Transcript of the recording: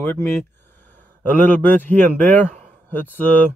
With me a little bit here and there. It's